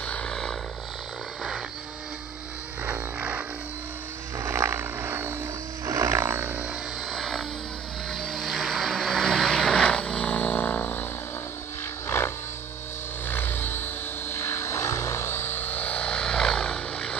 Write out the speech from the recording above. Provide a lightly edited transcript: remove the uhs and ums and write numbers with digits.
(no speech)